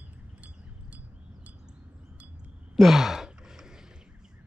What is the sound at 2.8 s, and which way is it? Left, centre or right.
Sigh, centre.